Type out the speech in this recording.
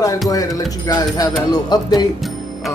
I'd go ahead and let you guys have that little update.